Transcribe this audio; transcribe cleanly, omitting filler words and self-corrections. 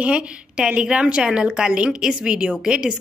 हैं। Telegram channel का link इस वीडियो के।